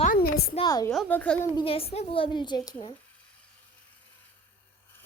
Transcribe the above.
An nesne arıyor. Bakalım bir nesne bulabilecek mi?